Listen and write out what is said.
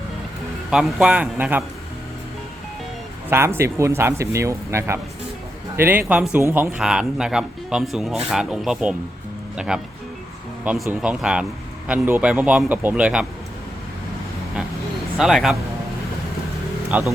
ความกว้างนะครับ 30คูณ30 นิ้วนะครับ ทีนี้ความสูงของฐานนะครับ ความสูงของฐานองค์พระพรหมนะครับ ความสูงของฐานท่านดูไปพร้อมๆกับผมเลยครับ เท่าไหร่ครับ เอาตรง